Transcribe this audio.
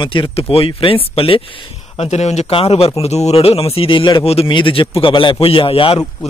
ತಿರ್ತು ಪೋಯಿ ಫ್ರೆಂಡ್ಸ್ ಬಲ್ಲೆ. ಅಂಚನೆ ಒಂಜಿ ಕಾರು ಬರ್ಪುಂಡು ದೂರಡು, ನಮ್ಮ ಸೀದೆ ಇಲ್ಲಡೆ ಹೋದು ಮೀದು ಜೆಪ್ಪುಗ ಬಳೆ ಪೊಯ್ಯ ಯಾರು.